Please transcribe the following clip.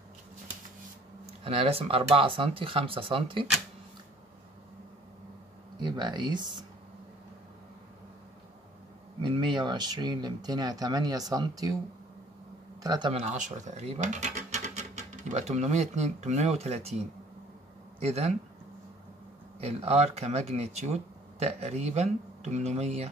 أنا راسم 4 سنتي، 5 سنتي، يبقى أقيس من 120 ل200، يعني 8 سنتي و3 من 10 تقريبا، يبقى 802، 830. إذن ال R ك magnitude تقريبا 800.